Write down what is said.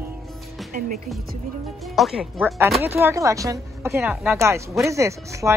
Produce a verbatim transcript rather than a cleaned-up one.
And make a YouTube video with it. Okay, we're adding it to our collection. Okay, now, now guys, what is this? Slide.